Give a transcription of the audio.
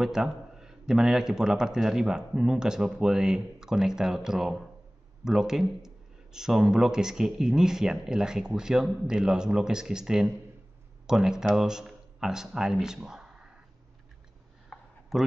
De manera que por la parte de arriba nunca se puede conectar otro bloque. Son bloques que inician la ejecución de los bloques que estén conectados a él mismo. Por